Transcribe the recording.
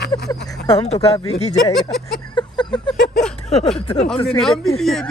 हम तो खा पी की जाएगा। तो हमने नाम भी लिए।